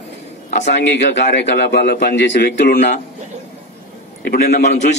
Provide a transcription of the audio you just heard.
అసాంఘిక కార్యకలాపాలు పనిచేసే వ్యక్తులున్నా, ఇప్పుడు నిన్న మనం చూసి.